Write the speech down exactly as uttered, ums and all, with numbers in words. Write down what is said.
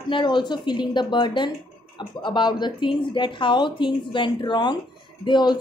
Also feeling the burden about the things that how things went wrong. They also.